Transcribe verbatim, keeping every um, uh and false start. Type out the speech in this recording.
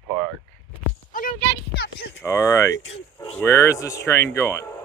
Park. Oh no, Daddy, stop. All right, where is this train going?